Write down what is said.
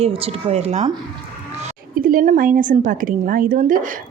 வச்சுட்டு போயிடலாம். இதில் என்ன மைனஸ்ன்னு பார்க்குறீங்களா? இது வந்து